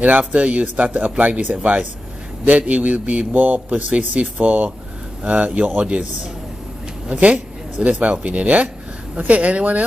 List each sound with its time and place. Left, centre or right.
0.2 s speech: right
7.2 s speech: right
8.0 s speech: right